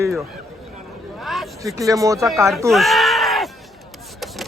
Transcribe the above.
Chikhale mocha कारतूस.